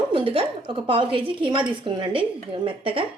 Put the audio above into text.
ముందుగా ఒక పావు కేజీ కీమా తీసుకున్నానండి. మెత్తగా.